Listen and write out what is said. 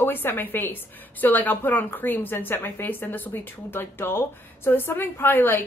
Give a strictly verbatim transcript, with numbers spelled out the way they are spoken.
Always set my face. So like I'll put on creams and set my face, and this will be too like dull. So it's something probably like